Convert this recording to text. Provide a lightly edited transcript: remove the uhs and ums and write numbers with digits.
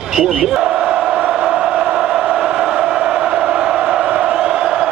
For more.